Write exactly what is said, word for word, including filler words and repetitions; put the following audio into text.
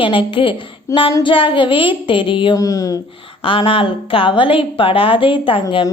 எனக்கு நன்றாகவே தெரியும். ஆனால் கவலைப்படாதே தங்கமே.